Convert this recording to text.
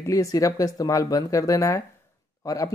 Syrup का इस्तेमाल बंद कर देना है और अपने।